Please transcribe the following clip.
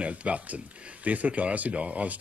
Vatten. Det förklaras idag av.